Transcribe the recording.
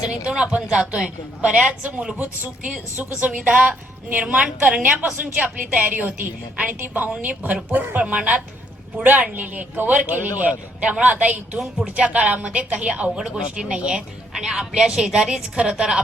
अडचणीतून आपण जातोय. बऱ्याच मूलभूत सुखसुविधा निर्माण करण्यापासूनची आपली तयारी होती आणि ती भाऊंनी भरपूर प्रमाणात पुढं आणलेली आहे, कव्हर केलेली आहे. त्यामुळं आता इथून पुढच्या काळामध्ये काही अवघड गोष्टी नाही आहेत आणि आपल्या शेजारीच खरं तर.